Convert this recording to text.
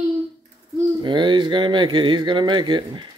Yeah, he's going to make it. He's going to make it.